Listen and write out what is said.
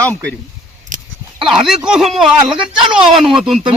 કામ કર્યું. એટલે હવે કહો છો, આ લગન ચાલુ આવવાનું હતું ને તમે.